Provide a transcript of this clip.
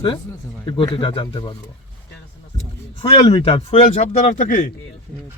এই গতিটা জানতে পারবো। Fuel metre, fuel শব্দের অর্থ কি?